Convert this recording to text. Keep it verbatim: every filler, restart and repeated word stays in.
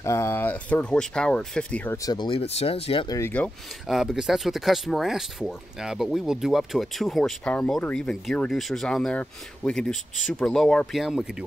Uh, third horsepower at fifty hertz, I believe it says. Yeah, there you go. Uh, because that's what the customer asked for. Uh, but we will do up to a two horsepower motor, even gear reducers on there. We can do super low R P M. We could do